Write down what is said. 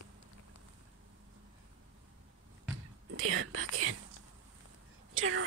They went back in. General.